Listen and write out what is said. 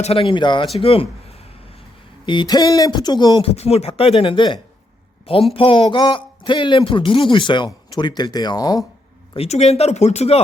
차량입니다. 지금 이 테일램프 쪽은 부품을 바꿔야 되는데 범퍼가 테일램프를 누르고 있어요. 조립될 때요. 그러니까 이쪽에는 따로 볼트가